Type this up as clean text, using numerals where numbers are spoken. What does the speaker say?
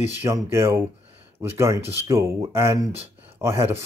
This young girl was going to school, and I had a